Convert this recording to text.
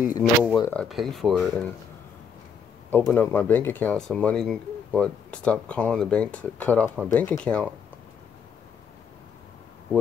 Know what I pay for it and open up my bank account so money, but stop calling the bank to cut off my bank account.